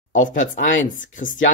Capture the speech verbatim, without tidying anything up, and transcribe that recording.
Auf Platz eins Cristiano.